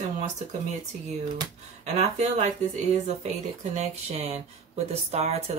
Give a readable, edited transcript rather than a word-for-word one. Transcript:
Wants to commit to you. And I feel like this is a fated connection with the Star to the